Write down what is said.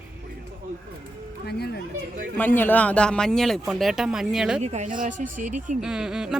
മഞ്ഞളുണ്ട്. മഞ്ഞൾ, ആ അതാ മഞ്ഞൾ ഇപ്പം ഉണ്ട് കേട്ടാ, മഞ്ഞൾ. എനിക്ക് കഴിഞ്ഞ പ്രാവശ്യം ശരിക്കും.